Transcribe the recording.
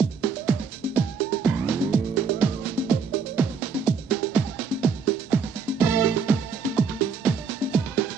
(no speech)